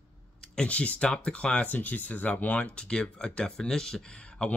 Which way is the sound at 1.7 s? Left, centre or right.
Left.